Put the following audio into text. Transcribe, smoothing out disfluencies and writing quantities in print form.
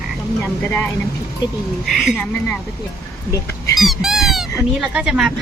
ต้มยำก็ได้น้ำพริกก็ดี น้ำมะนาวก็เด็ดเด็ด วันนี้เราก็จะมา